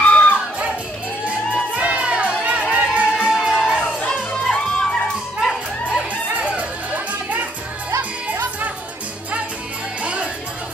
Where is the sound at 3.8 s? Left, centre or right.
Centre.